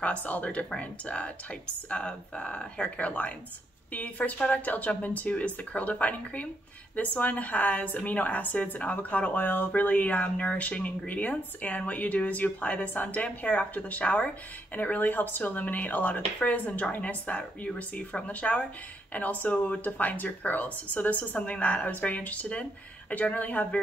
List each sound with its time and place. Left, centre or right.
0.0 s speech: left